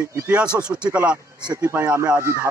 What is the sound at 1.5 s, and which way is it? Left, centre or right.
Speech, right.